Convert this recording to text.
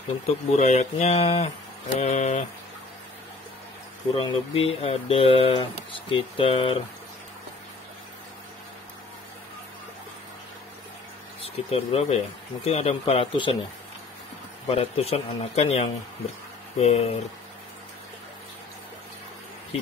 Untuk burayaknya kurang lebih ada sekitar berapa ya? Mungkin ada 400-an ya. 400-an anakan yang